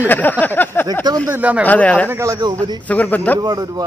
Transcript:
രക്തബന്ധം ഇല്ലാന്നേ, അതിനേക്കാളൊക്കെ ഉപരി സുഹൃബന്ധം. ഒരുപാട് ഒരുപാട്.